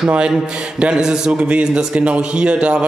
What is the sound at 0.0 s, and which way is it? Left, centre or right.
A man's voice, centre.